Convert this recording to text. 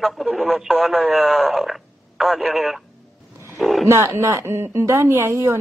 Ni masuala ya hali ya hewa. Na ndani ya hiyo.